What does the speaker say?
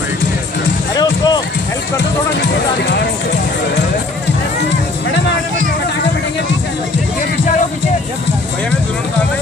अरे उसको हेल्प कर दो थोड़ा नीचे। मैडम पटाखे पड़ेंगे पीछे, पीछे पीछे। भैया मैं।